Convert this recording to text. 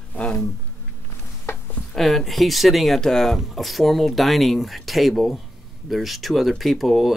And he's sitting at a formal dining table. There's two other people.